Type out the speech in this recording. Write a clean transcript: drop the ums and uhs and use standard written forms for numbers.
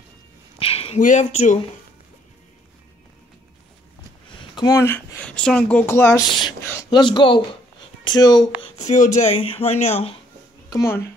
We have to. Come on, it's time to go class. Let's go to field day right now. Come on.